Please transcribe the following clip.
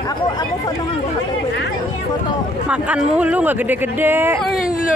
Aku foto nganggo HP gue. Foto. Makan mulu nggak gede-gede.